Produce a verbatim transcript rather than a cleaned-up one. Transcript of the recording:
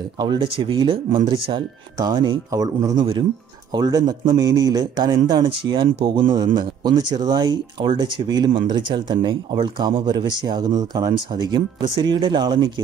അവളുടെ ചെവിയിൽ മന്ത്രിച്ചാൽ താനെ അവൾ ഉണർന്നു വരും. അവളുടെ നഗ്നമേനിയിൽ താൻ എന്താണ് ചെയ്യാൻ പോകുന്നതെന്ന് ഒന്ന് ചെറുതായി അവളുടെ ചെവിയിൽ മന്ത്രിച്ചാൽ തന്നെ അവൾ കാമപരവശയാകുന്നത് കാണാൻ സാധിക്കും. ക്രിസരിയുടെ ലാളനയ്ക്ക്.